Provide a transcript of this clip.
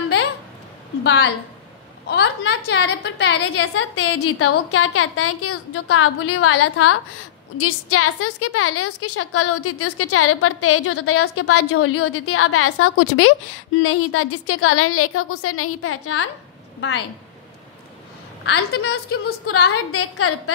लंबे बाल और ना चेहरे पर पहले जैसा तेज ही था। वो क्या कहता है कि जो काबुली वाला था, जिस जैसे उसके पहले उसकी शक्ल होती थी, उसके चेहरे पर तेज होता था या उसके पास झोली होती थी, अब ऐसा कुछ भी नहीं था, जिसके कारण लेखक उसे नहीं पहचान पाए। अंत में उसकी मुस्कुराहट देखकर।